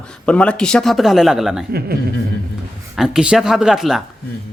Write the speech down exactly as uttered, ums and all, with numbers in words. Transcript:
पण मला खिशात हात घालायला लागला नाही. आणि खिशात हात घातला.